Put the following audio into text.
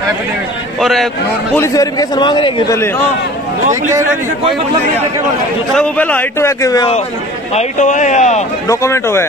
और police verification मांग रही है पहले? कोई मतलब नहीं। सब पहले हाइट हुआ कि हाइट हुआ या डॉक्यूमेंट हुआ?